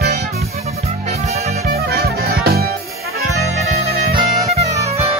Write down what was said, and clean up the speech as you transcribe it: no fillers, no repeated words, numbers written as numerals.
(no speech)